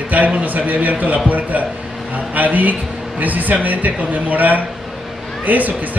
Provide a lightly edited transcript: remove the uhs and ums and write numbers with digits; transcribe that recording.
Taibo nos había abierto la puerta a Dick, precisamente conmemorar eso que está.